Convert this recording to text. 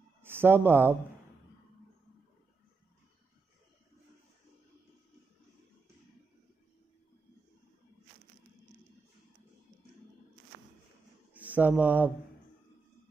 Sum of